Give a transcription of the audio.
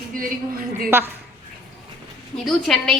இது வரைக்கும் வருது. பா. இதுவும் சென்னை.